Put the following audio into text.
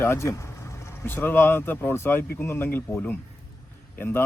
രാജ്യം മിശ്രവിവാഹത്തെ പ്രോത്സാഹിപ്പിക്കുന്നുണ്ടെങ്കിൽ പോലും എന്താണ്